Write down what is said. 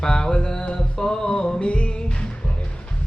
Power love for me.